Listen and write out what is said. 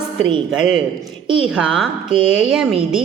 സ്ത്രീകൾ. ഇഹ കേയമിതി.